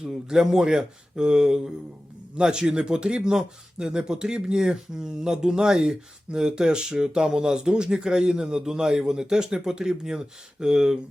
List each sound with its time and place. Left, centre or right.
0.0 s speech: centre